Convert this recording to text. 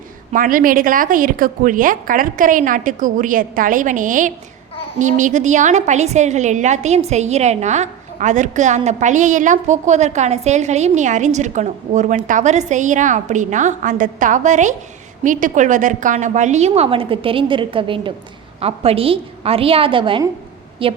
மணல் மேடுகளாக இருக்கக்கூடிய கடற்கரை நாட்டுக்கு உரிய தலைவனே, நீ மிகுதியான பழி செயல்கள் எல்லாத்தையும் செய்கிறன்னா அதற்கு அந்த பழியையெல்லாம் போக்குவதற்கான செயல்களையும் நீ அறிஞ்சிருக்கணும். ஒருவன் தவறு செய்கிறான் அப்படின்னா அந்த தவறை மீட்டுக்கொள்வதற்கான வழியும் அவனுக்கு தெரிந்திருக்க வேண்டும். அப்படி அறியாதவன்.